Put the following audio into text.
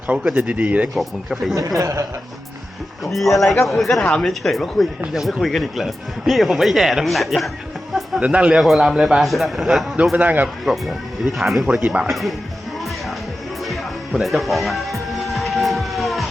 เขาก็จะดีๆแล้วกบมึงก็ไป ดีอะไรก็คุยก็ถามเฉยๆว่าคุยกันยังไม่คุยกันอีกเหรอพี่ผมไม่แย่ตรงไหนอะ เดี๋ยวนั่งเรือคนละลำเลยไปเดี๋ยวดูไปนั่งกับกบที่ถามนี่คนละกี่บาท คนไหนเจ้าของอ่ะ